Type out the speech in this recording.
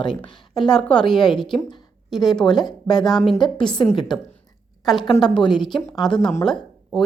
പറയും. എല്ലാവർക്കും അറിയായിരിക്കും. ഇതേപോലെ ബദാമിന്റെ പിസിൻ കിട്ടും, കൽക്കണ്ടം പോലെ ഇരിക്കും. അത് നമ്മൾ